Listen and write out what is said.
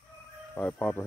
All right, Popper.